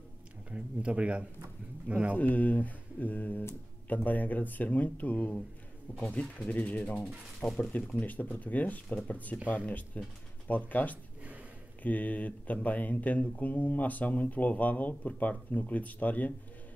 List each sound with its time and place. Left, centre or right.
0.5 s speech: centre
2.1 s speech: left